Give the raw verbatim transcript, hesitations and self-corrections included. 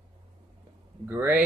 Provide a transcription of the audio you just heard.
Gray.